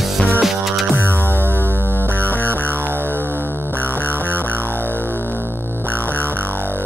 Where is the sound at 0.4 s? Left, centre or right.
Centre.